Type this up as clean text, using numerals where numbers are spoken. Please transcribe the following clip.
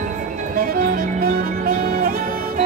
(no speech)